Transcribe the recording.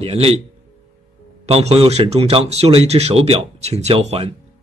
连累。帮朋友沈仲章修了一只手表，请交还。